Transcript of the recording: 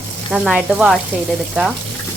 നന്നായിട്ട് വാഷ് ചെയ്തെടുക്കുക.